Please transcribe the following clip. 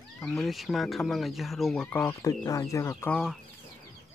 អាមួយនេះឆ្មាខំឡើងអាយ៉ារូងកកខ្ទេចអាយ៉ាកក។